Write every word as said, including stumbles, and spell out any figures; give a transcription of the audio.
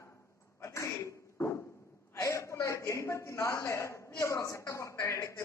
வந்து ஆயிரத்தி தொள்ளாயிரத்தி எண்பத்தி நாலுல உப்பிலியபுரம் சட்டமன்ற இடைத்தேர்தல்.